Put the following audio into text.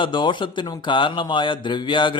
ദോഷത്തിനും കാരണമായ ദ്രവ്യാഗ്രഹം.